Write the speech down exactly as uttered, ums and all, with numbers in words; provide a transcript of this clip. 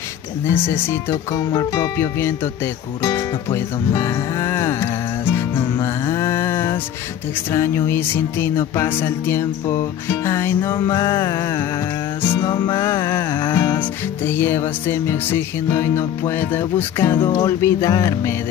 Te necesito como el propio viento, te juro, no puedo más, no más. Te extraño y sin ti no pasa el tiempo. Ay, no más, no más. Te llevaste mi oxígeno y no puedo, he buscado olvidarme de